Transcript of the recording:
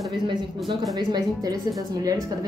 Cada vez mais inclusão, cada vez mais interesse das mulheres, cada vez